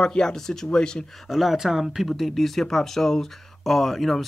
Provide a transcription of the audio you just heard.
Out the situation. A lot of time people think these hip hop shows are, you know what I'm